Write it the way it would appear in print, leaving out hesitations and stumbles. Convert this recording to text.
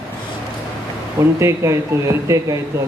One take ಆಯಿತು, ಎರಡು take ಆಯಿತು.